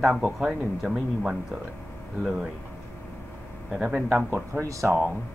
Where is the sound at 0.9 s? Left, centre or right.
Centre.